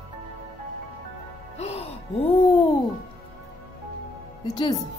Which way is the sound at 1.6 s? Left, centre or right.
Centre.